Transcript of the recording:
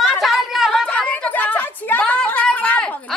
चल। बेचै छियै तऽ तोरा खराब भऽ गेलै।